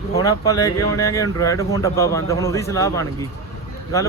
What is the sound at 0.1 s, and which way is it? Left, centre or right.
Speech, centre.